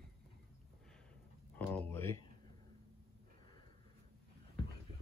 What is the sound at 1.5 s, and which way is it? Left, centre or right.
Speech, centre.